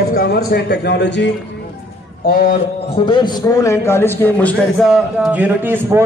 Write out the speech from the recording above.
Commerce and technology और Khubaib school and college के मुश्तरका unity sports.